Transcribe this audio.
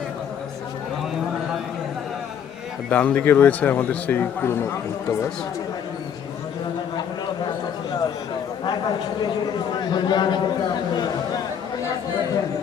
ডান দিকে রয়েছে আমাদের সেই পুরনো ভুট্টাবাস।